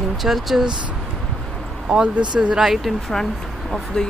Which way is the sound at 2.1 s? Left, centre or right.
Right.